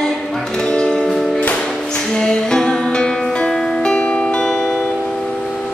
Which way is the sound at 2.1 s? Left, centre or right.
Centre.